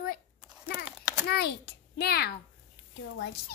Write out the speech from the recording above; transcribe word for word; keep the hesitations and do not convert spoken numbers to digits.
Do it night, night now. Do it.